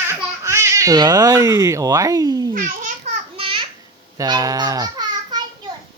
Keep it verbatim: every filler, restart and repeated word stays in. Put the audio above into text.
เอ้ย โอ้ย ถ่ายให้ครบนะ จ้า พอค่อยหยุด